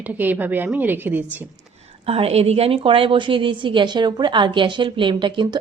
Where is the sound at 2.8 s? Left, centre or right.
Right.